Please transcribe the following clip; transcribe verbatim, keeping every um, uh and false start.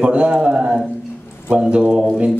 Recordaba cuando me